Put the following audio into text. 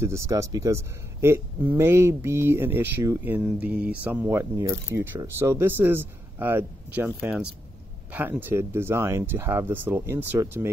To discuss because it may be an issue in the somewhat near future. So this is Gemfan's patented design to have this little insert to make